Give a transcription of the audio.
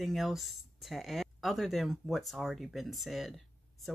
Anything else to add other than what's already been said? So.